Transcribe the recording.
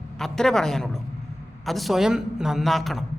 അത്രേ പറയാനുള്ളൂ. അത് സ്വയം നന്നാക്കണം.